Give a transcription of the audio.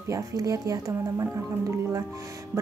Affiliate ya teman-teman. Alhamdulillah.